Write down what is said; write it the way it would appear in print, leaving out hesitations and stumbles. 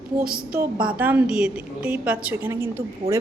পোস্ত বাদাম দিয়ে। দেখতেই পাচ্ছ এখানে কিন্তু ভরে।